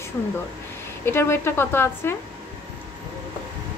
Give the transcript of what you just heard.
সুন্দর। এটার ওয়েটটা কত আছে?